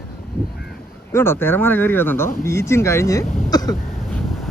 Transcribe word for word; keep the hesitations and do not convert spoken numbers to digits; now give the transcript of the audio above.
ഇതുണ്ടോ, തിരമാല കയറി വരുന്നുണ്ടോ? ബീച്ചും കഴിഞ്ഞ്.